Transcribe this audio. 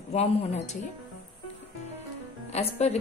Warm होना चाहिए। As per